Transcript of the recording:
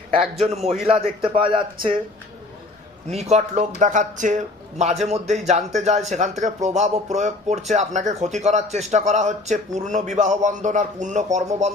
একজন মহিলা দেখতে পাওয়া যাচ্ছে, নিকট লোক দেখাচ্ছে, মাঝে মধ্যেই জানতে যায়, সেখান থেকে প্রভাব ও প্রয়োগ পড়ছে, আপনাকে ক্ষতি করার চেষ্টা করা হচ্ছে। পূর্ণ বিবাহ বন্ধন আর পূর্ণ কর্মবন্ধন।